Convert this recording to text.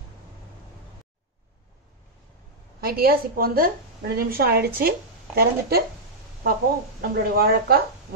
Ideas இப்போ வந்து 2 நிமிஷம் ஆயிடுச்சு. திறந்துட்டு பார்ப்போம் நம்மளுடைய வாழைக்காய்.